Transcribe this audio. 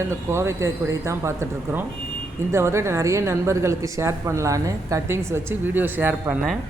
இந்த கோவைக்காய் கொடியை தான் பார்த்துட்ருக்குறோம். இந்த வருடம் நிறைய நண்பர்களுக்கு ஷேர் பண்ணலான்னு கட்டிங்ஸ் வச்சு வீடியோ ஷேர் பண்ணேன்.